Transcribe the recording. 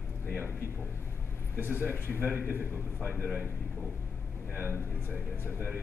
the young people. This is actually very difficult to find the right people, and it's a very